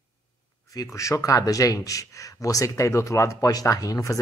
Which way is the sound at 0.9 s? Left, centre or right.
Left.